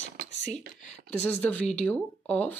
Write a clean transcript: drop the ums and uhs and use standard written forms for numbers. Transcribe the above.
See, this is the video of